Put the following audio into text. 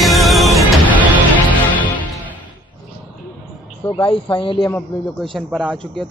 So guys finally हम अपनी location पर आ चुके हैं।